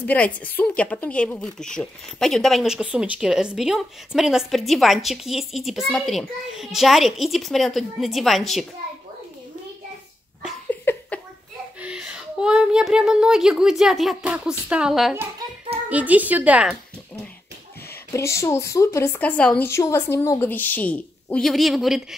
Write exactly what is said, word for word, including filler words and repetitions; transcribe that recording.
Разбирать сумки, а потом я его выпущу. Пойдем, давай немножко сумочки разберем. Смотри, у нас теперь диванчик есть. Иди посмотри. Джарик, иди посмотри на, тот, на диванчик. Ой, у меня прямо ноги гудят, я так устала. Иди сюда. Пришел супер и сказал, ничего у вас немного вещей. У евреев, говорит,